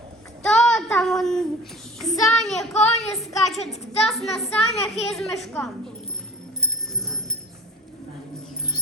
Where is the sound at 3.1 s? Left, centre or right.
Centre.